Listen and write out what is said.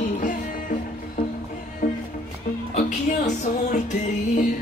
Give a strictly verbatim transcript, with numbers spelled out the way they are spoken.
अखियां सोहनी तेरी।